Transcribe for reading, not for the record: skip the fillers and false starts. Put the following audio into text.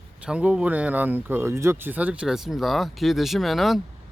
장고분이란 그 유적지 사적지가 있습니다. 기회 되시면은.